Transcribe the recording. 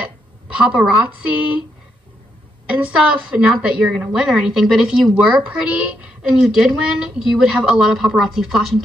Paparazzi and stuff. Not that you're gonna win or anything, but if you were pretty and you did win, you would have a lot of paparazzi flashing.